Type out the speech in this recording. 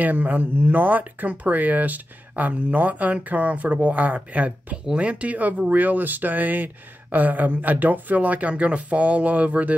Am not compressed. I'm not uncomfortable. I have plenty of real estate. I don't feel like I'm going to fall over.